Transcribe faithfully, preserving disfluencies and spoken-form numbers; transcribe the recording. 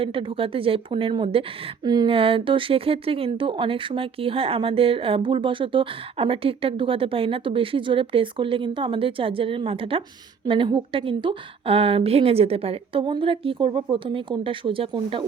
ঢোকাতে যাই ফোনের মধ্যে, তো সেক্ষেত্রে কিন্তু অনেক সময় কী হয়, আমাদের ভুলবশত আমরা ঠিকঠাক ঢোকাতে পারি না। তো বেশি জোরে প্রেস করলে কিন্তু আমাদের চার্জারের মাথাটা মানে হুকটা কিন্তু ভেঙে যেতে পারে। তো বন্ধুরা কী করব, প্রথমে কোনটা সোজা কোনটা।